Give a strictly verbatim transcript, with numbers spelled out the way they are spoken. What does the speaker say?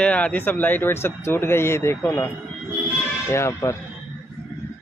आधी सब light white सब टूट गई है, देखो ना यहाँ पर।